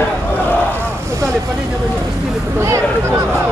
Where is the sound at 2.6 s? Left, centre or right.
Right.